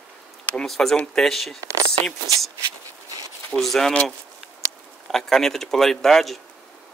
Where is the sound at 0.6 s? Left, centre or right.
Centre.